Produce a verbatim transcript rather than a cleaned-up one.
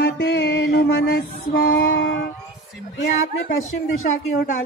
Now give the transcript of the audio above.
तेनुमनस्व। ये आपने पश्चिम दिशा की ओर डाल।